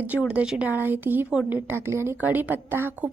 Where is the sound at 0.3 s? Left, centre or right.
Centre.